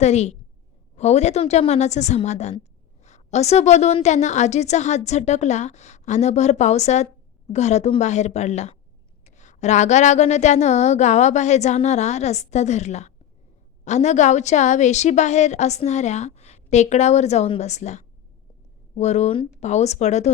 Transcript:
तरी होऊ द्या तुमच्या मनाचं समाधान. असं बोलून त्यानं आजीचा हात झटकला आणि भर पावसात घरातून बाहेर पडला. रागारागानं त्यानं गावाबाहेर जाणारा रस्ता धरला आणि गावच्या वेशीबाहेर असणाऱ्या टेकडावर जाऊन बसला. वरून पाऊस पडत.